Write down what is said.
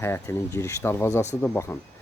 Həyətinin giriş darvazasıdır, baxın.